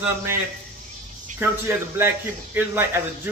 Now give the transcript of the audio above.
Up, man? Come to you as a black Hebrew Israelite, as a Jew.